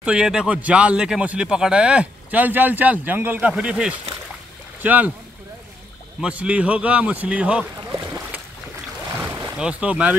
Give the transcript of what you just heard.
तो ये देखो जाल लेके मछली पकड़ा है। चल चल चल, जंगल का फ्री फिश, चल मछली होगा, मछली हो। दोस्तों मैं भी।